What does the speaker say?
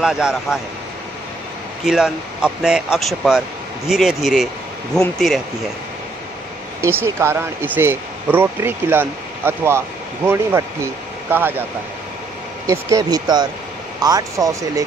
जा रहा है। किलन अपने अक्ष पर धीरे धीरे घूमती रहती है, इसी कारण इसे रोटरी किलन अथवा घूर्णी भट्टी कहा जाता है। इसके भीतर 800 से लेकर।